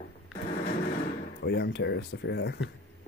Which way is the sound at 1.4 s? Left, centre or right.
Left.